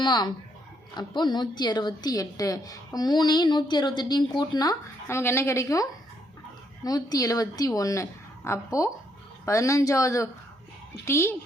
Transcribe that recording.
அப்போது 168. இப்போ மூணையும் 168ஐயும் கூட்டினா நமக்கு என்ன கிடைக்கும்? 171. அப்போது 15வது டி.